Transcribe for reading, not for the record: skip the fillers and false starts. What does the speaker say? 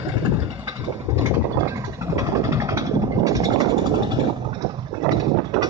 (no speech)